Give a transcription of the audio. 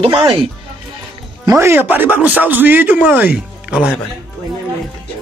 Mãe! Mãe, para de bagunçar os vídeos, mãe! Olha lá, pai.